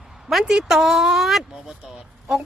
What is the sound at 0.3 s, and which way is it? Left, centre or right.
A woman's voice, centre.